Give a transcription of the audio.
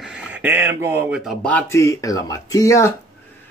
And I'm going with Abati La Mattia.